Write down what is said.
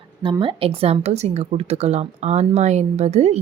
நம்ம எக்ஸாம்பிள்ஸ் இங்கே கொடுத்துக்கலாம். ஆன்மா என்பது